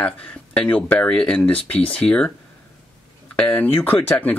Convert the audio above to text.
And you'll bury it in this piece here. And you could technically